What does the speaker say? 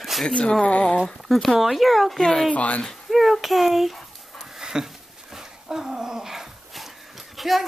It's okay. Oh, you're okay. You had fun. You're okay. Oh. You like